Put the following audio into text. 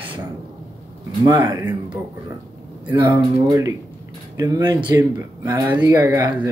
Maalin boqorad Ilaahu nooga dhig dhammaanteenba, macal adigaaga hadla.